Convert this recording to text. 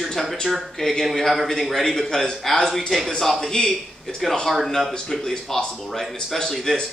Your temperature. Okay, again, we have everything ready because as we take this off the heat, it's going to harden up as quickly as possible, right? And especially this.